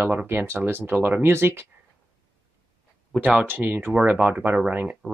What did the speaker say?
A lot of games and listen to a lot of music without needing to worry about the battery running.